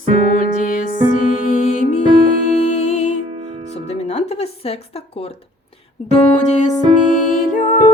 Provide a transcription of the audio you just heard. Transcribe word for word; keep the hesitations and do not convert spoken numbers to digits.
Соль, дієз, сі, мі. Субдомінантовий секст-акорд. До, дієз, мі, ля.